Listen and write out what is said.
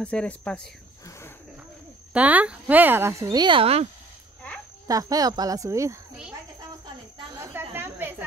Hacer espacio. Está fea la subida, va. Está feo para la subida. Sí. Estamos calentando. No está tan pesado.